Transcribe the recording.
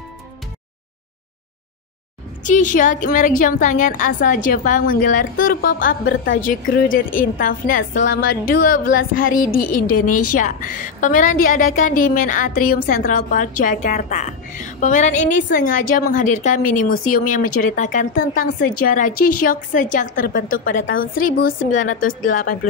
G-Shock, merek jam tangan asal Jepang, menggelar tur pop-up bertajuk Rooted in Toughness selama 12 hari di Indonesia. Pameran diadakan di Main Atrium Central Park, Jakarta. Pameran ini sengaja menghadirkan mini museum yang menceritakan tentang sejarah G-Shock sejak terbentuk pada tahun 1982.